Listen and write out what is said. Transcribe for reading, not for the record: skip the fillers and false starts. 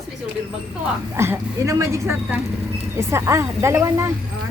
May shoulder bag to ah. Ilang magic sarap ta? Isa, dalawa na.